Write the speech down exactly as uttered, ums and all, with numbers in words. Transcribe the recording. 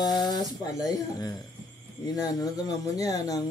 Sa palay. Yeah. Inano na ito namon niya nang.